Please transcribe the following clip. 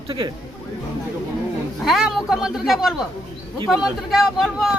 থেকে? হ্যাঁ, মুখ্যমন্ত্রীকে বলবো, মুখ্যমন্ত্রীকেও বলবো।